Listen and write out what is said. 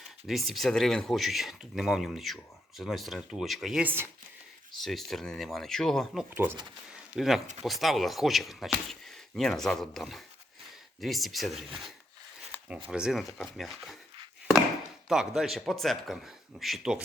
250 гривень хочуть, тут нема в ньому нічого. З одної сторони втулочка є, з цієї сторони нема нічого. Ну, хто знає. Людина поставила, хоче, значить, ні, назад віддам. 250 гривень. О, резина така м'яка. Так, далі по цепкам. Ну, щиток.